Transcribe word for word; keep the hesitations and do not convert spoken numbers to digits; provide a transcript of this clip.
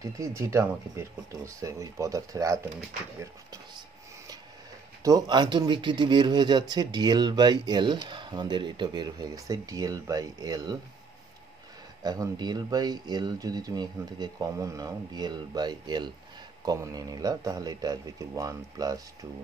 বিকৃতি যেটা আমাকে বের করতে হচ্ছে, ওই পদার্থের আয়তন বিকৃতি বের করতে হচ্ছে। তো আয়তন বিকৃতি বের হয়ে যাচ্ছে ডিএল বাই এল, আমাদের এটা বের হয়ে গেছে ডিএল বাই এল। এখন ডিএল বাই এল যদি তুমি এখান থেকে common now, DL by L common নিয়ে নিলা, তাহলে এটা আসবে কি one plus two.